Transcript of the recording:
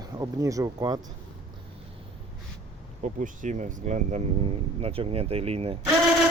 Obniży układ. Popuścimy względem naciągniętej liny.